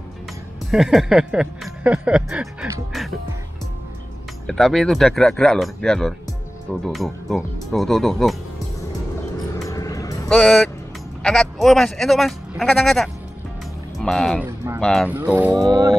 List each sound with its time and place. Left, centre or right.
0.7 s music: centre
1.8 s music: right
4.5 s speech: centre
9.7 s music: left
10.2 s speech: centre
15.0 s speech: right
15.5 s speech: right